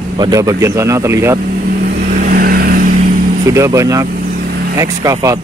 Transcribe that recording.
Pada bagian sana terlihat sudah banyak ekskavator.